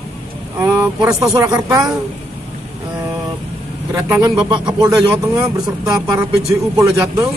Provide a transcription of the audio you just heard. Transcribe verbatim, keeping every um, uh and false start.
Uh, Polresta Surakarta, uh, kedatangan Bapak Kapolda Jawa Tengah beserta para P J U Polda Jateng.